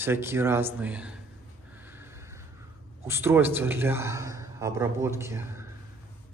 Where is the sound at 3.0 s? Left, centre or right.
Centre.